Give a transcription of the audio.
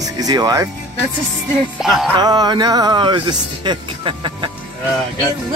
Is he alive? That's a stick. Oh no, it's a stick. It